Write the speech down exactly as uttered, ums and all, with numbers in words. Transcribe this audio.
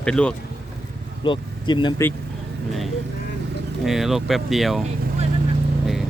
ไปลวก ลวกจิ้มน้ำพริกนี่ เออลวกแป๊บเดียว เออ